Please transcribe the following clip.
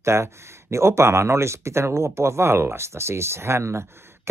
Niin Obaman olisi pitänyt luopua vallasta. Siis hän